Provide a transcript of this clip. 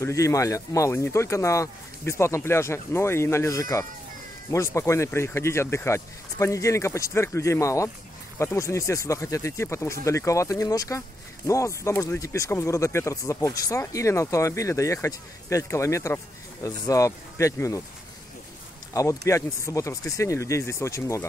Людей мало, мало не только на бесплатном пляже, но и на лежаках. Можно спокойно приходить отдыхать. С понедельника по четверг людей мало, потому что не все сюда хотят идти, потому что далековато немножко. Но сюда можно дойти пешком с города Петровца за полчаса или на автомобиле доехать 5 километров за 5 минут. А вот пятница, суббота, воскресенье людей здесь очень много.